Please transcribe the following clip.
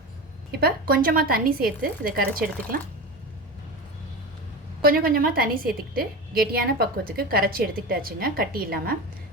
இப்போ கொஞ்சமாக தண்ணி சேர்த்து இதை கரைச்சி எடுத்துக்கலாம். கொஞ்சம் கொஞ்சமாக தண்ணி சேர்த்துக்கிட்டு கெட்டியான பக்குவத்துக்கு கரைச்சி எடுத்துக்கிட்டாச்சுங்க, கட்டி இல்லாமல்.